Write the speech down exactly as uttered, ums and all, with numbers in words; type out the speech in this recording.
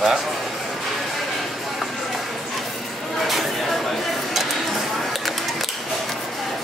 That.